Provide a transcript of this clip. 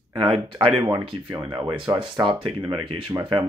And I didn't want to keep feeling that way, so I stopped taking the medication. My family